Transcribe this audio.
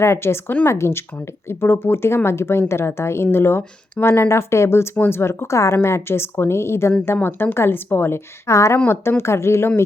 Add చేసుకొని మగ్గించుకోండి. ఇప్పుడు పూర్తిగా మగ్గిపోయిన తర్వాత ఇందులో 1.5 టేబుల్ స్పూన్స్ వరకు కారం యాడ్ చేసుకొని ఇదంతా మొత్తం కలిసిపోవాలి. కారం మొత్తం కర్రీలో.